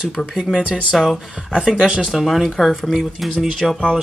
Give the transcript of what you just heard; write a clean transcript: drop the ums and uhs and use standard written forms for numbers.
Super pigmented. So I think that's just a learning curve for me with using these gel polish.